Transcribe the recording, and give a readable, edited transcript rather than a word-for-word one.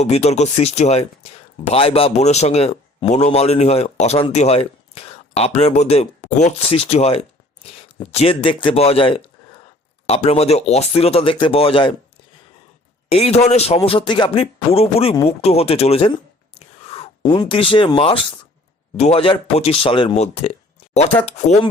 বিতর্ক সৃষ্টি হয়, ভাই বা বোনের সঙ্গে মনোমালিন্য হয়, অশান্তি হয়, আপনার মধ্যে ক্রোধ সৃষ্টি হয়, জেদ দেখতে পাওয়া যায়, আপনার মধ্যে অস্থিরতা দেখতে পাওয়া যায়। এই ধরনের সমস্যা থেকে আপনি পুরোপুরি মুক্ত হতে চলেছেন 29শে মার্চ 2025 সালের মধ্যে। অর্থাৎ কম।